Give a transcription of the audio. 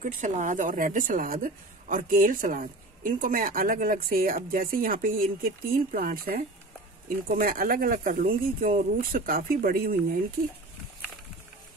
सलाद और रेड सलाद और केल सलाद, इनको मैं अलग अलग से, अब जैसे यहाँ पे इनके 3 प्लांट्स हैं, इनको मैं अलग अलग कर लूंगी क्यों रूट्स काफ़ी बड़ी हुई हैं इनकी।